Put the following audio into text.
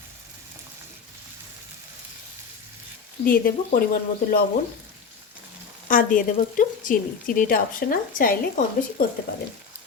দিয়ে দেবো পরিমাণ মতো লবণ আর দিয়ে দেবো একটু চিনি। চিনিটা অপশনাল, চাইলে কম বেশি করতে পারেন।